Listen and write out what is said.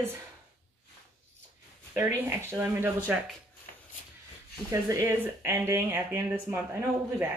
Is 30. Actually, let me double check because it is ending at the end of this month. I know it will be back.